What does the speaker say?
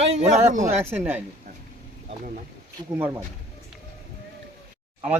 ওনারা কোনো অ্যাকশন নেয়নি। আপনার নাম? সুকুমার মাঝি। আমাদের।